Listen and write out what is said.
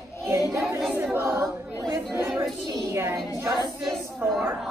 Indivisible, with liberty and justice for